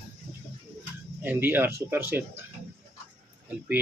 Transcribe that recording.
NDR Superset. LP.